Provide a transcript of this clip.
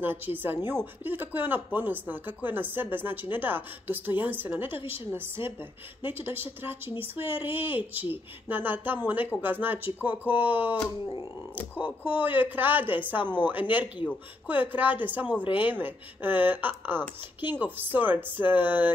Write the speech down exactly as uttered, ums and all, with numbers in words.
Znači, za nju, vidite kako je ona ponosna, kako je na sebe, znači ne da dostojanstvena, ne da više na sebe, neće da više trači ni svoje reči na, na tamo nekoga, znači ko, ko, ko, ko joj krade samo energiju, ko joj krade samo vreme. E, a, a, King of Swords, e,